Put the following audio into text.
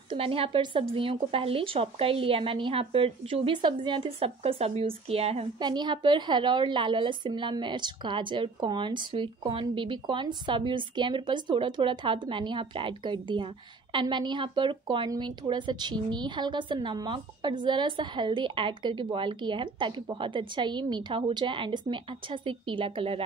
तो मैंने यहाँ पर सब्जियों को पहले चॉप कर लिया। मैंने यहाँ पर जो भी सब्जियाँ थी सबका सब यूज़ किया है। मैंने यहाँ पर हरा और लाल वाला शिमला मिर्च, गाजर, corn, sweet corn, baby corn सब यूज़ किया है। मेरे पास थोड़ा थोड़ा था तो मैंने यहाँ पर ऐड कर दिया। एंड मैंने यहाँ पर कॉर्न में थोड़ा सा चीनी, हल्का सा नमक और ज़रा सा हल्दी ऐड करके बॉयल किया है ताकि बहुत अच्छा ये मीठा हो जाए एंड इसमें अच्छा से एक पीला कलर आए।